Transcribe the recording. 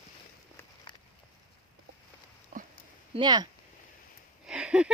เนี่ย